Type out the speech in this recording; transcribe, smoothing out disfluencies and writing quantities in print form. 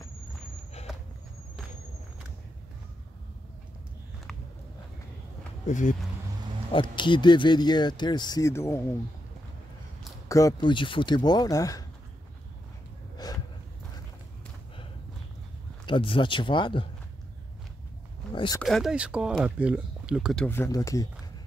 Aqui deveria ter sido um campo de futebol, né? Tá desativado. Mas é da escola, pelo que eu tô vendo aqui.